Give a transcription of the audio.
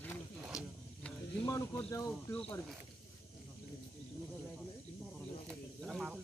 যিমান ওখত যাওঁ উঠিব পাৰিবি।